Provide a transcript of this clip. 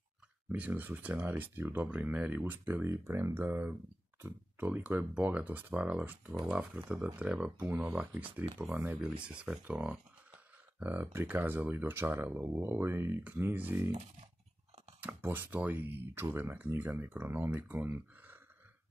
Mislim da su scenaristi u dobroj meri uspeli, premda toliko je bogato stvaralaštvo Lovecrafta da treba puno ovakvih stripova ne bi li se sve to prikazalo i dočaralo. U ovoj knjizi postoji čuvena knjiga Necronomicon.